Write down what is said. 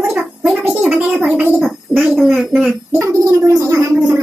Po, kung yung mga presyo niyo, bantayan na po yung paligid po. Bahay itong mga, di pa magbibigay ng tulong sa inyo, lalo po sa mga